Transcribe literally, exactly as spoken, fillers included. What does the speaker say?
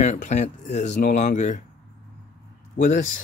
Parent plant is no longer with us.